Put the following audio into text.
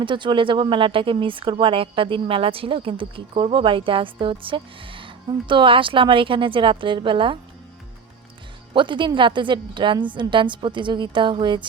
তো চলে যাব, মেলাটাকে মিস করবো। আর একটা দিন মেলা ছিল, কিন্তু কি করব, বাড়িতে আসতে হচ্ছে। তো আসলাম। আর এখানে যে রাত্রের বেলা প্রতিদিন রাতে যে ডান্স ডান্স প্রতিযোগিতা হয়েছে।